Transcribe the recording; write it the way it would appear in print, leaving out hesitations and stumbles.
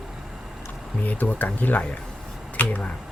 มีไอตัวกันที่ไหล่อะเท่มาก